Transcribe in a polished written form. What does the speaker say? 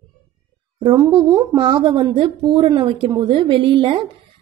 ரொம்பவும் மாவை வந்து பூரண வைக்கும்போது வெளியில்